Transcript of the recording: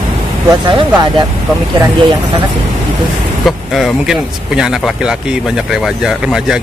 Buat saya nggak ada pemikiran dia yang kesana sih gitu. Kok mungkin punya anak laki-laki banyak remaja.